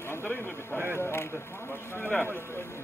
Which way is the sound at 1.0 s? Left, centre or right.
Left.